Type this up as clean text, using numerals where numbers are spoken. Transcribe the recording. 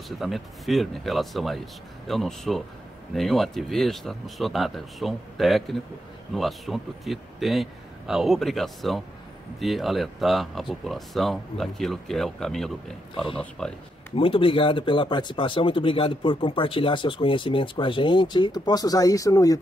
Posicionamento firme em relação a isso. Eu não sou nenhum ativista, não sou nada, eu sou um técnico no assunto que tem a obrigação de alertar a população daquilo que é o caminho do bem para o nosso país. Muito obrigado pela participação, muito obrigado por compartilhar seus conhecimentos com a gente. Tu posso usar isso no YouTube.